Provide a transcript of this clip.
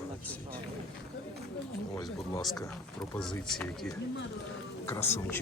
Ось, будь ласка, пропозиції, які красунчики.